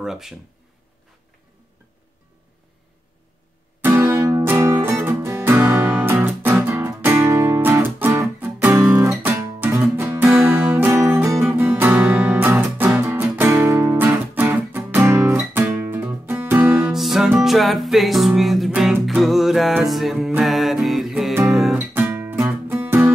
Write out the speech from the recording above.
Interruption. Sun-dried face with wrinkled eyes and matted hair.